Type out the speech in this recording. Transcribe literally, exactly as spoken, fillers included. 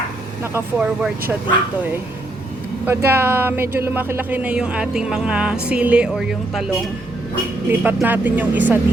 Naka-forward siya dito eh. Pagka medyo lumaki-laki na yung ating mga sili or yung talong, lipat natin yung isa dito.